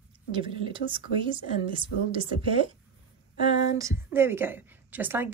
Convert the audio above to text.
Give it a little squeeze and this will disappear. And there we go. Just like